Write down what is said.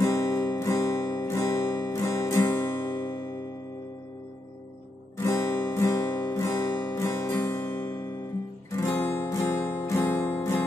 (no speech)